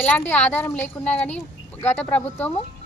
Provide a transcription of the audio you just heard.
ఎలాంటి ఆధారం లేకున్నా కానీ గత ప్రభుత్వము.